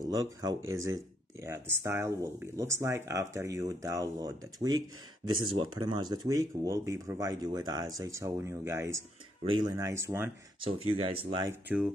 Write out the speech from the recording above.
Look how is it, the style will be looks like after you download the tweak. This is what pretty much the tweak will be provide you with, as I told you guys, really nice one. So if you guys like to